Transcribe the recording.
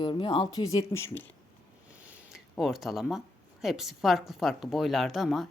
Görmüyor. 670 mil ortalama. Hepsi farklı farklı boylarda ama.